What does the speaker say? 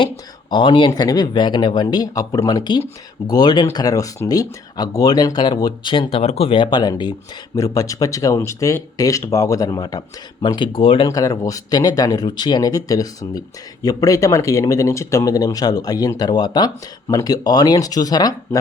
Onions అనేవి వేగనివ్వండి. అప్పుడు మనకి గోల్డెన్ కలర్ వస్తుంది. ఆ గోల్డెన్ కలర్ వచ్చేంత వరకు వేపాలండి. మీరు పచ్చి పచ్చిగా ఉంచితే టేస్ట్ బాగోదన్నమాట. మనకి గోల్డెన్ కలర్ వస్తేనే దాని రుచి అనేది తెలుస్తుంది. ఎప్పుడైతే మనకి 8 నుంచి 9 నిమిషాలు అయిన తర్వాత మనకి ఆనియన్స్ చూసారా?